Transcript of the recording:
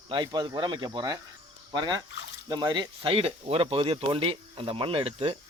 நான் இப்போ அதுக்கு உரம் வைக்க போகிறேன். பாருங்கள், இந்த மாதிரி சைடு ஓர பகுதியை தோண்டி அந்த மண்ணை எடுத்து.